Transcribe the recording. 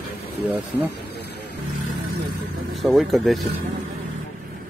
Ясно. Савойка 10.